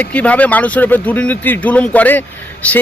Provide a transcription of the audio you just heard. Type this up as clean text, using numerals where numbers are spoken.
কিভাবে মানুষের উপরে দুর্নীতি জুলুম করে।